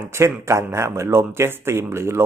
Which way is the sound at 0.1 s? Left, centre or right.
Right.